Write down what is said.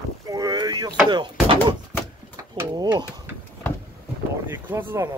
おい、いいやつだよ。おお、あ、肉厚だな。